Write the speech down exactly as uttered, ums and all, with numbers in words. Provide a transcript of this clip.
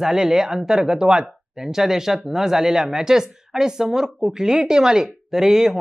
झालेले अंतर्गत वाद, त्यांच्या देशात न झालेल्या मॅचेस आणि समोर कुठलीही टीम आली तरीही.